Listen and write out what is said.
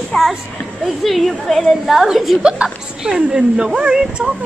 Make sure you fell in love with you. Fell in love. What are you talking?